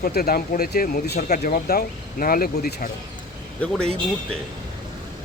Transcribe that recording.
জিনিসপত্রের দাম পড়েছে, মোদী সরকার জবাব দাও, না হলে গদি ছাড়ো। দেখুন, এই মুহূর্তে